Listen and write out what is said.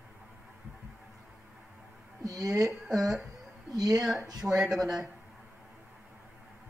ये show head बना है।